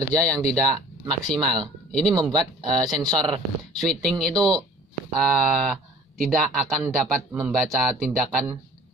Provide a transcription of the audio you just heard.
Yang tidak maksimal. Ini membuat sensor switching itu tidak akan dapat membaca tindakan.